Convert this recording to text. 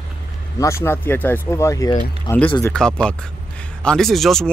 National Theatre is over here, and this is the car park. And this is just